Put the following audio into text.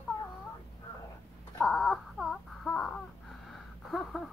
Ha ha ha.